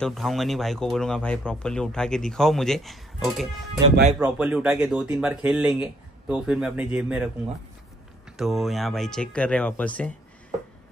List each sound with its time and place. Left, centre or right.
0.0 s speech: centre
8.4 s speech: centre